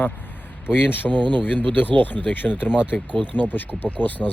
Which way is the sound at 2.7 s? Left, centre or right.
Right.